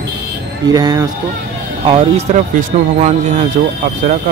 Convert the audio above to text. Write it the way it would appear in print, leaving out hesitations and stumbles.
P रहे हैं उसको। और इस तरफ विष्णु भगवान जी हैं जो अप्सरा का।